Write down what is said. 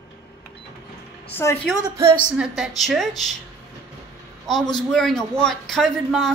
So if you're the person at that church, I was wearing a white COVID mask.